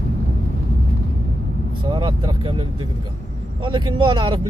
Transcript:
صارت الطريق كاملة مدقدقه، ولكن ما نعرف.